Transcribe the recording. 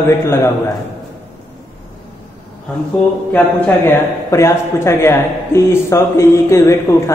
Wait लगा हुआ है। हमको क्या पूछा गया, प्रयास पूछा गया है कि इस 100 kg के वेट को उठा।